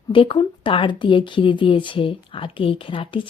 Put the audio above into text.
দেখুন, তার দিয়ে ঘিরে দিয়েছে। আগে এই ঘেরাটি।